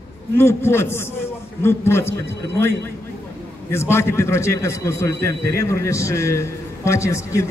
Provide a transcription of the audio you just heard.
Nu poți, nu poți, pentru că noi ne zbatem pentru aceea ca să consolidăm terenurile și facem schimb.